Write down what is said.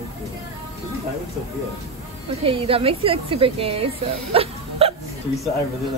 She's a guy with Sophia. Okay, that makes you look super gay, so. Teresa, I really like.